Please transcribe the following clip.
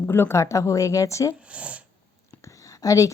গুলো কাটা হয়ে গেছে। আর।